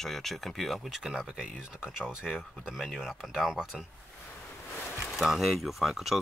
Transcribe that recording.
Show your trip computer, which you can navigate using the controls here with the menu and up and down button. Down here you'll find controls.